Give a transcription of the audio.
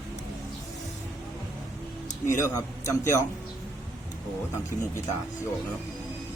นี่เด้อครับ จ้ำแจ่ว โอ้ ทางขี้มูกขี้ตาสิออกแล้ว